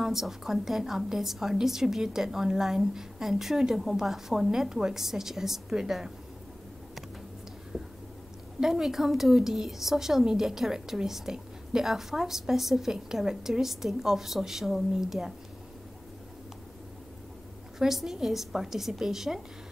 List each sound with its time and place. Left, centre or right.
0.0 s a woman's voice: centre
7.7 s a sound: centre
8.5 s a woman's voice: centre
17.7 s a woman's voice: centre